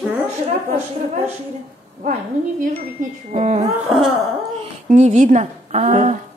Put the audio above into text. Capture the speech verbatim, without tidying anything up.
Широко пошире, пошире. Вань, ну не вижу ведь ничего. Не видно. А.